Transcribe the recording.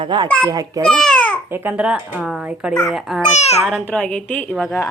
ಅಕ್ಕಿ ಹಾಕ್ಯಾರ. ಯಾಕಂದ್ರೆ ಈ ಕಡೆ ಸಾರಂತೂ ಆಗೈತಿ ಇವಾಗ.